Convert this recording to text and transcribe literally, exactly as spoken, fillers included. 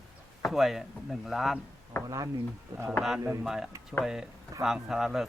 ช่วยหนึ่งล้าน อ๋อล้านหนึ่ง เอ่อล้านหนึ่งมาช่วยวางศิลาฤกษ์